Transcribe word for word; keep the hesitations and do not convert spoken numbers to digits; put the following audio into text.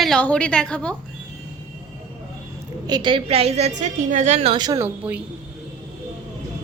লহরি দেখাবো, এটার প্রাইস আছে তিন হাজার নশো নব্বই।